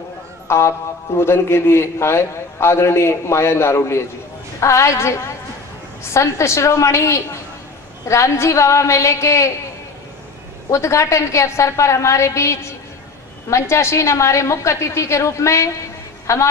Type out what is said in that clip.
आप उद्बोधन के लिए आए आदरणीय माया नारोलिया जी। आज संत शिरोमणि रामजी बाबा मेले के उद्घाटन के अवसर पर हमारे बीच मंचासीन हमारे मुख्य अतिथि के रूप में हमारे।